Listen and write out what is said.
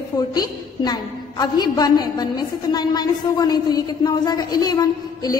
49। अब ये 1 है, 1 में से तो 9 माइनस होगा नहीं, तो ये कितना हो जाएगा 11।